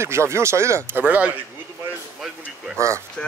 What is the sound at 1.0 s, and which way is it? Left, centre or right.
Speech, right.